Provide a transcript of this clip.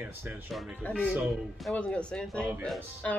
Can't stand Chardonnay because it's so I wasn't gonna say anything, obvious. But.